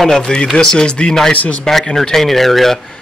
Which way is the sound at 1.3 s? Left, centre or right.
Left.